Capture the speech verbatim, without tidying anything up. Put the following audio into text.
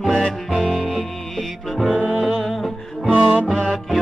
Met liefde, om.